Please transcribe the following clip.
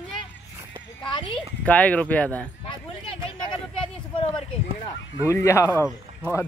भिखारी। काय रुपया था? भूल गए, कहीं नगद रुपया दिए सुपर ओवर के। भूल जाओ अब। बहुत।